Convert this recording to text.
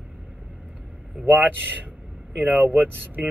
Watch, you know, what's being